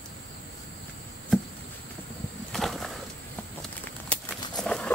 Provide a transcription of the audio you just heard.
(no speech)